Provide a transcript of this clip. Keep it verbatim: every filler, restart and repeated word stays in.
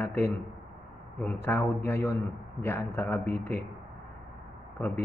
Natin yung sahod ngayon diyan sa Cavite.